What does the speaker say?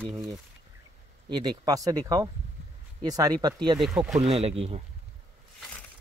ये देख, पास से दिखाओ, ये सारी पत्तियां देखो खुलने लगी हैं।